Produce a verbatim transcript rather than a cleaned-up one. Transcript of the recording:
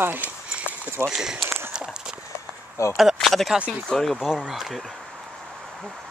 It's watching. Oh. Are the, are the cops He's loading a bottle rocket.